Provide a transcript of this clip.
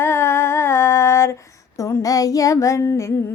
துணையவன்.